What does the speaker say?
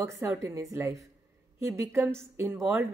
Works out in his life. He becomes involved.